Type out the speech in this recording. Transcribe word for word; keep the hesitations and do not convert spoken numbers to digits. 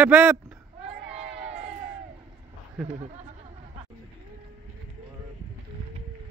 Hep hep!